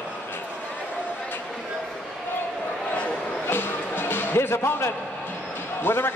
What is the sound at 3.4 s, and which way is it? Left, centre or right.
Music, left.